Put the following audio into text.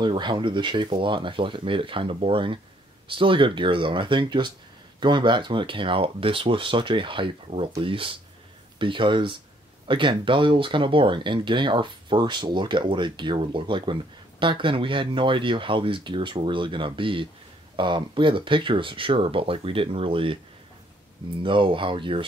Really rounded the shape a lot, and I feel like it made it kind of boring. Still a good gear though, and I think just going back to when it came out, this was such a hype release because, again, Belial was kind of boring, and getting our first look at what a gear would look like when back then we had no idea how these gears were really going to be. We had the pictures, sure, but like we didn't really know how gears